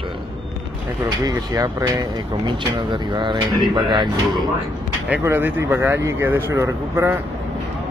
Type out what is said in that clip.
Eccolo qui che si apre e cominciano ad arrivare i bagagli. Eccolo addetto ai bagagli che adesso lo recupera.